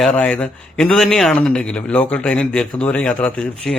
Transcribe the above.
തയ്യാറായത്. എന്തു തന്നെയാണെന്നുണ്ടെങ്കിലും ലോക്കൽ ട്രെയിനിൽ ദീർഘദൂര യാത്ര തീർച്ചയായും.